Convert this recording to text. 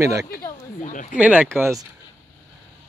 Minek? Minek az?